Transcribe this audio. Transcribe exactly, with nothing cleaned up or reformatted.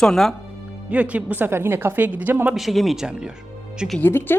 Sonra diyor ki bu sefer yine kafeye gideceğim ama bir şey yemeyeceğim diyor. Çünkü yedikçe